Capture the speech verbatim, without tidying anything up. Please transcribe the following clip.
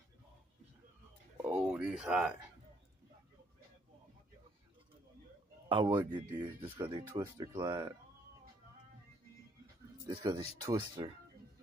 Oh, these hot. I would get these just 'cause they Twister collab. Just 'cause it's Twister.